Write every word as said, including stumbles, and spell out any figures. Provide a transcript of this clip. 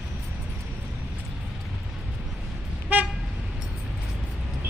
(no speech)